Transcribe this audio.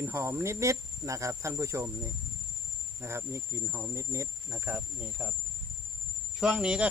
หอมนิดๆนะครับ ท่านผู้ชมนี่ นะครับ มีกลิ่นหอมนิดๆนะครับนี่ครับ ช่วงนี้ก็